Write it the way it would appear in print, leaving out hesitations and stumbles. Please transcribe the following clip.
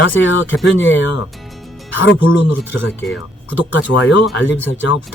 안녕하세요, 개편이에요. 바로 본론으로 들어갈게요. 구독과 좋아요, 알림 설정.